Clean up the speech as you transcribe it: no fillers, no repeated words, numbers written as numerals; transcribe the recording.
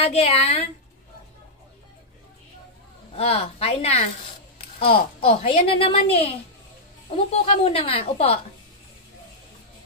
Lagi, ah. Oh, kain na. Oh, ayan na naman eh. Umupo ka muna nga. Upo.